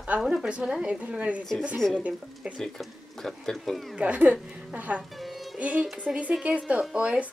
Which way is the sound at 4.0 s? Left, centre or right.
Right.